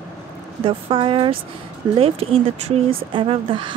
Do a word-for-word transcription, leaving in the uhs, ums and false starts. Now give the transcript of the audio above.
The fires left in the trees above the.